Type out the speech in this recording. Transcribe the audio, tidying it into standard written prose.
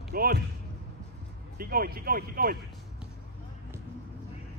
Good. Keep going, keep going, keep going.